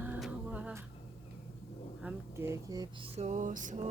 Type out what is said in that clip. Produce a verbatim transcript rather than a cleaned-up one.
나와 함께 깊소서.